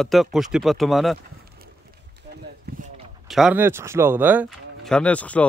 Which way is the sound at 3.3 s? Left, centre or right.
Centre.